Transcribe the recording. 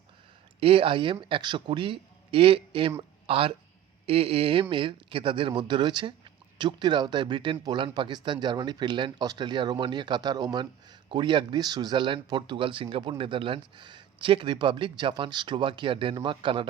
AIM-120 AMRAAM এর ক্রেতাদের মধ্যে রয়েছে। চুক্তির আওতায় Britain, Poland, Pakistan, Germany, Finland, Australia, Romania, Qatar, Oman, Korea, Greece, Switzerland, Portugal, Singapore, Netherlands, check Republic, Japan, Slovakia, Denmark, Canada.